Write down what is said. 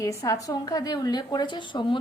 7 সংখ্যা দিয়ে উল্লেখ করেছে। সমুদ্র।